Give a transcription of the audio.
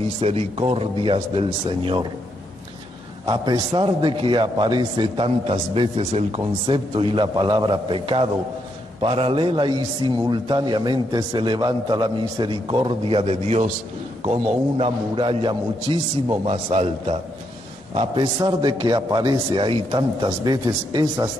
Misericordias del Señor. A pesar de que aparece tantas veces el concepto y la palabra pecado, paralela y simultáneamente se levanta la misericordia de Dios como una muralla muchísimo más alta. A pesar de que aparece ahí tantas veces esas